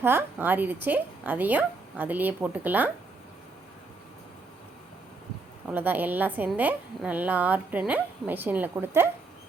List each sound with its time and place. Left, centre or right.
0.0 s a woman's voice: centre
5.6 s a woman's voice: centre